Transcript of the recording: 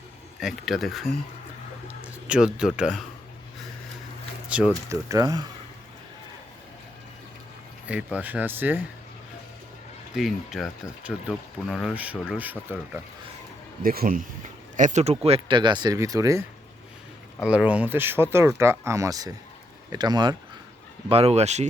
একটা দেখুন, 14টা, 14টা। এই পাশে আছে তিনটা, 14, 15, 16, 17টা। দেখুন, এতটুকু একটা গাছের ভিতরে আল্লাহর রহমতে 17টা আম আছে। এটা আমার বারোগাছি।